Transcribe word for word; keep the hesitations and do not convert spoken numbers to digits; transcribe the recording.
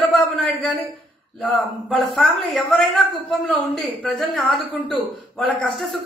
చంద్రబాబు నాయుడు గాని వాళ్ళ ఫ్యామిలీ ఎవరైనా కుప్పంలో ఉండి ప్రజల్ని ఆదుకుంటూ వాళ్ళ కష్ట సుఖ.